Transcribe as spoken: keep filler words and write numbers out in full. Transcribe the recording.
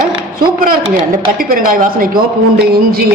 சூப்பராக இருக்குங்க. இந்த கட்டி பெருங்காய வாசனைக்கும் பூண்டு, இஞ்சி.